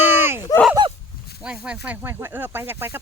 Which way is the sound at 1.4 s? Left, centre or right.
Centre.